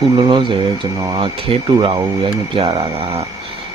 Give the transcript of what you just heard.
ခုလောလောဆယ်ကျွန်တော်ကခဲတူတာကိုရိုက်မပြတာက။